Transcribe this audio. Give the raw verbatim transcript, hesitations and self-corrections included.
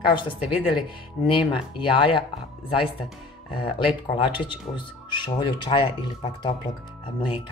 Kao što ste videli, nema jaja, a zaista e, lep kolačić uz šolju čaja ili pak toplog mleka.